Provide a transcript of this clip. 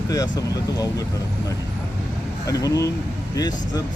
आहे असं म्हणलं तर वावगं ठरत नाही. आणि म्हणून देश जर